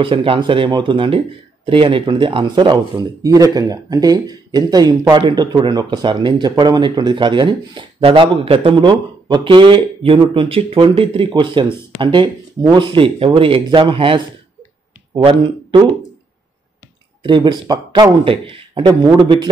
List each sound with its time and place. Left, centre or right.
0.0 s speech: right
17.2 s speech: centre